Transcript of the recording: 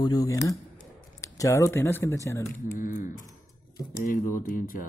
हो गया ना, चार होते हैं ना इसके अंदर चैनल। 1 2 3 4।